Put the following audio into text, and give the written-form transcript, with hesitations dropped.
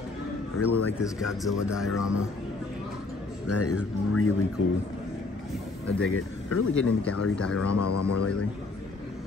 I really like this Godzilla diorama. That is really cool. I dig it. I'm really getting into gallery diorama a lot more lately.